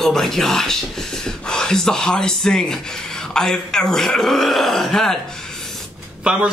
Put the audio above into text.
Oh my gosh, this is the hottest thing I have ever had. 5 more.